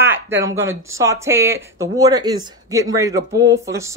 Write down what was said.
That I'm going to saute it. The water is getting ready to boil for the